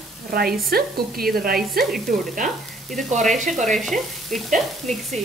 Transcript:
Rice, cook ചെയ്ത rice ഇട്ട് കൊടുക്കാം. ഇത് കുറേശ്ശെ കുറേശ്ശെ ഇട്ട് മിക്സ്.